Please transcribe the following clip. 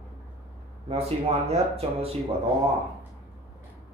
Messi ngoan nhất, cho Messi quả to.